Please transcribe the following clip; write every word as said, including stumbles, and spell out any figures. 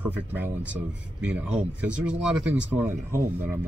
Perfect balance of being at home, because there's a lot of things going on at home that I'm